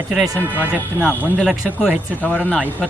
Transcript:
Saturation ಪ್ರಾಜೆಕ್ಟ್ನ 1 ಲಕ್ಷಕ್ಕೂ ಹೆಚ್ಚು ಟವರನ್ನು 20.